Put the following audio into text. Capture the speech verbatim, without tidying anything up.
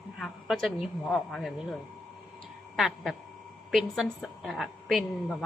นะคะก็จะมีหัวออกมาแบบนี้เลย ตัดแบบเป็นสั้น เป็นแบบ